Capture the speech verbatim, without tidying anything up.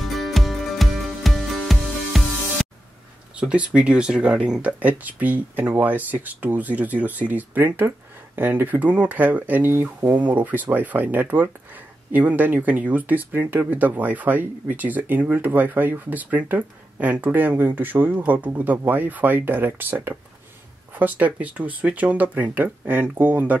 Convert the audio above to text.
So this video is regarding the H P Envy six two zero zero series printer, and if you do not have any home or office Wi-Fi network, even then you can use this printer with the Wi-Fi, which is inbuilt Wi-Fi of this printer. And today I'm going to show you how to do the Wi-Fi direct setup. First step is to switch on the printer and go on the